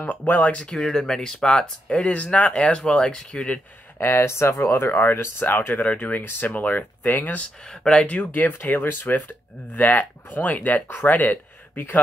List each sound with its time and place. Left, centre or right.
0.0 s speech: left
0.7 s speech: centre
4.0 s speech: left
4.9 s speech: left
5.8 s speech: left
7.8 s speech: centre
8.3 s speech: left